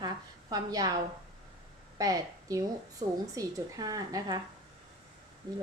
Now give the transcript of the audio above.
ความยาว 8 นิ้วสูง 4.5 นะคะ